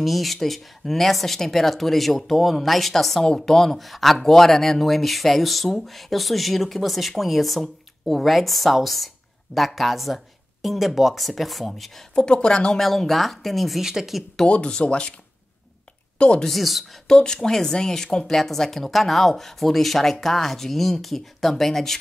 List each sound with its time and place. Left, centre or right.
0.0 s speech: centre
12.2 s speech: centre
12.8 s speech: centre
14.5 s speech: centre
16.2 s speech: centre
16.4 s speech: centre
17.1 s speech: centre